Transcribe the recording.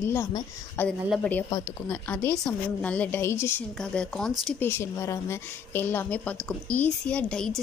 இல்லாமல் அது நல்லபடியாக பார்த்துக்குங்க. அதே சமயம் நல்ல டைஜஷனுக்காக கான்ஸ்டிபேஷன் வராமல் எல்லாமே பார்த்துக்கும். ஈஸியாக டைஜஸ்ட்.